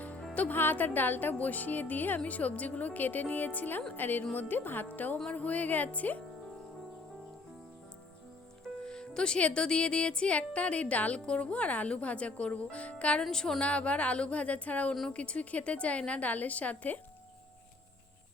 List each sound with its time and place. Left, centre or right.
0.5 s a child's voice: left
8.8 s music: centre
9.4 s a child's voice: left